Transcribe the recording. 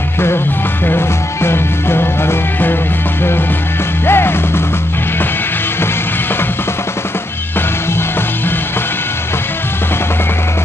Care, care, care, care, I don't care, care. Yeah!